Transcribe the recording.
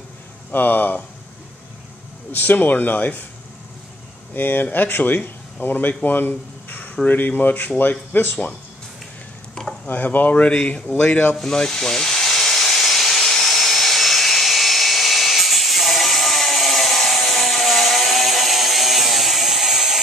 Similar knife, and actually I want to make one pretty much like this one. I have already laid out the knife blank.